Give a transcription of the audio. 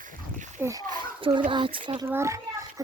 Şurada ağaçlar var.